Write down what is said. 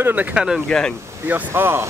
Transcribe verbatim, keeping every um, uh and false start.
On the Canon gang. E O S R.